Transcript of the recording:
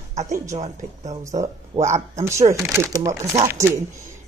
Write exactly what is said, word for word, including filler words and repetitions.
I think John picked those up. Well, I'm, I'm sure he picked them up 'cause I didn't.